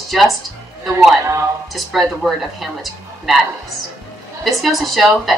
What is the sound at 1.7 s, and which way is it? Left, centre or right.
Speech, centre.